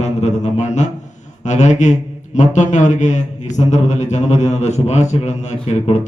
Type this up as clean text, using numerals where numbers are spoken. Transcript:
ಅಂದ್ರೆ ಅದು ನಮ್ಮಣ್ಣ. ಹಾಗಾಗಿ ಮತ್ತೊಮ್ಮೆ ಅವರಿಗೆ ಈ ಸಂದರ್ಭದಲ್ಲಿ ಜನ್ಮದಿನದ ಶುಭಾಶಯಗಳನ್ನ ಕೇಳಿಕೊಳ್ತಾ.